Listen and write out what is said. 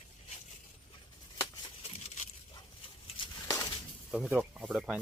તો મિત્રો, આપણે ફાઇનલ.